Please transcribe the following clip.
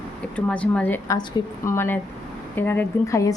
একটু মাঝে মাঝে আজকে মানে এর আগে একদিন খাইয়েছি।